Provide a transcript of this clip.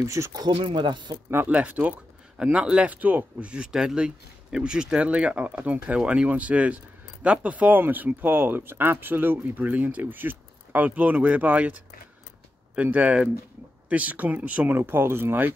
He was just coming with that left hook, and that left hook was just deadly. It was just deadly. I don't care what anyone says. That performance from Paul, it was absolutely brilliant. It was just, I was blown away by it. And this is coming from someone who Paul doesn't like.